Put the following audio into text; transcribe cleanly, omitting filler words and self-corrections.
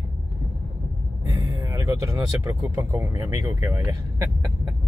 Algo otros no se preocupan como mi amigo que vaya.